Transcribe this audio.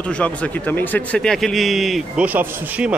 Outros jogos aqui também. Você tem aquele Ghost of Tsushima?